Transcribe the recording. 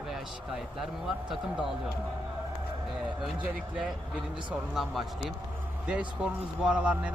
Veya şikayetler mi var? Takım dağılıyor mu? Öncelikle birinci sorundan başlayayım. D-Spor'umuz bu aralar neden